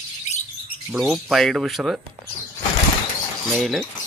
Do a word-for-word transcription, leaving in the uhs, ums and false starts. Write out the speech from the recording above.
Blue pied Fischer male.